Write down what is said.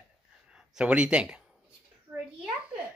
So what do you think? It's pretty epic.